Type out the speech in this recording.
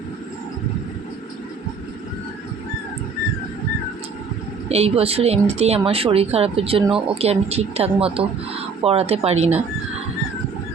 এই বছর এমনিতেই আমার শরীর খারাপের জন্য ওকে আমি ঠিকঠাক মতো পড়াতে পারি না।